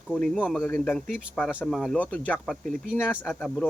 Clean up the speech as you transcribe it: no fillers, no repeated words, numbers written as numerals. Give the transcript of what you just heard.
Kunin mo ang magagandang tips para sa mga Lotto Jackpot Pilipinas at abroad.